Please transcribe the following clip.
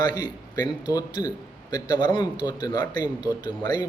பெண் தோற்று பெற்ற வரமும் தோற்று நாட்டையும் தோற்று மனைவி.